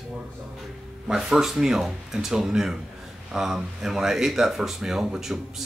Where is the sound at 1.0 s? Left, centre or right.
Centre.